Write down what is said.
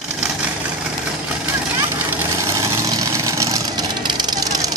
(no speech)